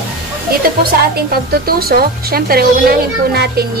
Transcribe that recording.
Dito po sa ating pagtutusok, syempre uunahin po natin.